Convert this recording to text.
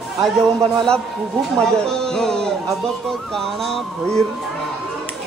आज जेवण बनवायला खूप खूप मजा. हो, अबप काणा भैर.